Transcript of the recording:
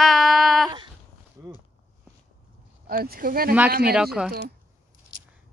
Od koga reklama je že Umakni roko. to?